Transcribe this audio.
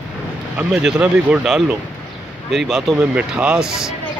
अब मैं जितना भी गुड़ डाल लूँ, मेरी बातों में मिठास।